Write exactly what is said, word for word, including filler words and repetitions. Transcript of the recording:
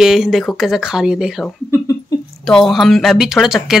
ये देखो कैसे खा रही है, देख रहा हो। तो हम अभी थोड़ा चक्के।